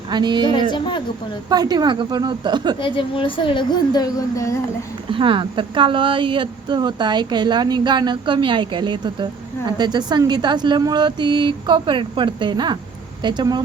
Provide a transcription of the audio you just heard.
आणि घराच्या मागं पण होतं. पाठीमागं पण होतं. त्याच्यामुळे सगळं गोंधळ गोंधळ झाला. हां, तर कालवा येत होता ऐकायला आणि गाणं कमी ऐकायला येत होतं. आणि त्याच्यात संगीत असल्यामुळं ती कॉपरेट पडते ना, त्याच्यामुळं.